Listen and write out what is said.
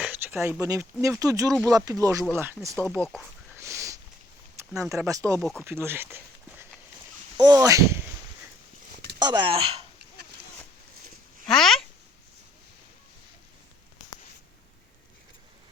Чекай, бо не в ту дзюру була підложувала, не з того боку. Нам треба з того боку підложити. Ой. Оба. Га?